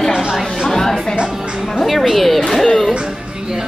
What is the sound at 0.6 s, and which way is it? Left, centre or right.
Music, centre.